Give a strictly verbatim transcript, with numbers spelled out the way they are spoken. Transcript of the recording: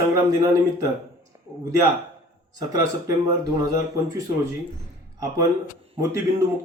संग्राम दिनानिमित्त उद्या सतरा सप्टेंबर दोन हजार पंचवीस रोजी आपण मोतीबिंदू मुक्त.